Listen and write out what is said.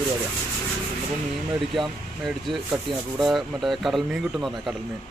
പരിപാടിയാണ്. അപ്പോൾ മീൻ മേടിച്ച് കട്ട് ചെയ്യണം. അപ്പോൾ ഇവിടെ മറ്റേ കടൽ മീൻ കിട്ടുമെന്ന് പറഞ്ഞാൽ കടൽ മീൻ.